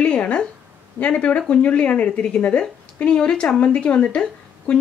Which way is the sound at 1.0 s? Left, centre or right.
Left.